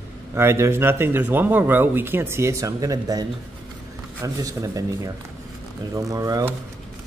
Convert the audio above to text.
All right, there's nothing. There's one more row. We can't see it, so I'm going to bend. I'm just going to bend in here. There's one more row.